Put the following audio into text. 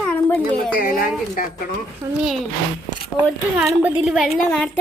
നമുക്ക് ഏലാഞ്ചി ഉണ്ടാക്കണം. അമ്മിയെ, ഓർക്ക് കാണുമ്പോ ഇതില് വെള്ളം നേരത്തെ.